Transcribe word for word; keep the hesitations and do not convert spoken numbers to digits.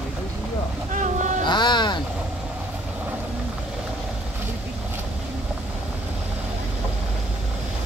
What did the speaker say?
Tahan.